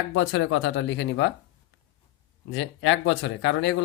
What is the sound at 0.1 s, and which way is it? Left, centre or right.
Speech, left.